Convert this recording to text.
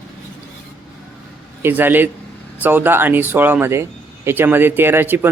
हे झाले 14 आणि 16मध्ये. याच्यामध्ये 13ची पण.